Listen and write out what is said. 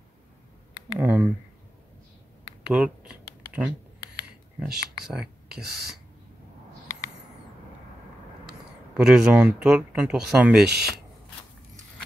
14,78. 114,95.